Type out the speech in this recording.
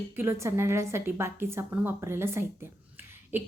1 kilo चणा डाळीसाठी बाकीचं आपण वापरलेलं साहित्य. 1